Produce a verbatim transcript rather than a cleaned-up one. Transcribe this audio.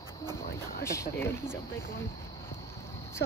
Oh my gosh, dude, he's a big one.